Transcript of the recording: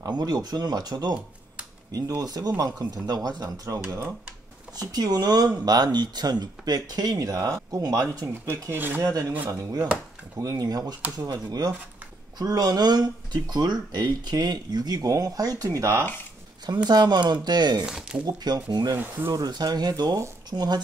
아무리 옵션을 맞춰도 윈도우 7만큼 된다고 하진 않더라고요. CPU는 12600K입니다. 꼭 12600K를 해야 되는 건 아니고요. 고객님이 하고 싶으셔가지고요. 쿨러는 딥쿨 AK620 화이트입니다. 3, 4만원대 보급형 공랭 쿨러를 사용해도 충분하지.